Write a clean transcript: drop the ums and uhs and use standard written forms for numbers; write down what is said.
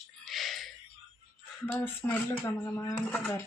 ಬಾగా smell ಘಮ ಘಮ ಅಂತ ಬರ್ತದೆ.